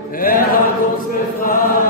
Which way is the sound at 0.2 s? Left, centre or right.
Left.